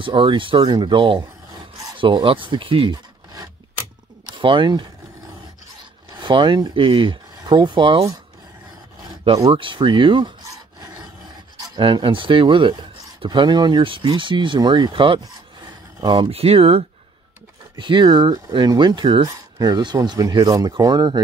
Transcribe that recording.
Already starting to dull. So that's the key. Find a profile that works for you and stay with it. Depending on your species and where you cut. Here in winter, here, this one's been hit on the corner.